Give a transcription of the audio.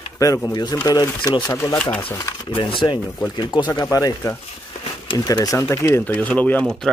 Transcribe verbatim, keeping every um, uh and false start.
Pero como yo siempre se lo saco en la casa y le enseño cualquier cosa que aparezca interesante aquí dentro, yo se lo voy a mostrar.